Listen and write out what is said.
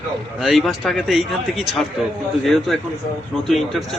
এই বাসটা আগে তো এইখান থেকেই ছাড়তো, কিন্তু যেহেতু এখন নতুন ইন্টারচেঞ্জ।